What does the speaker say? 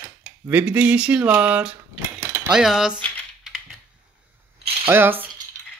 Ve bir de yeşil var. Ayaz. Ayaz.